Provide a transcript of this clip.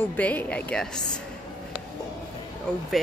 Obey, I guess. Obey.